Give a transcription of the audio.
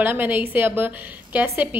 मैंने इसे अब कैसे।